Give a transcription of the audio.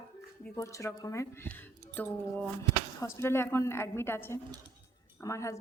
বিভৎস রকমের। তো হসপিটালে এখন অ্যাডমিট আছে আমার হাজব্যান্ড।